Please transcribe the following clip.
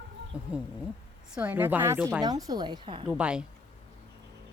โอ้โห สวยนะคะ ดูใบดูใบ สีน้องสวยค่ะ ดูใบ